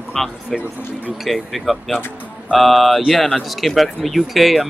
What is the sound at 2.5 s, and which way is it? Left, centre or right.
Speech, centre.